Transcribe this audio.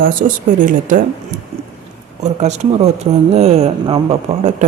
அசோஸ்பைரில்லத்தை ஒரு கஸ்டமர் ஒருத்தர் வந்து நம்ம ப்ராடக்டை.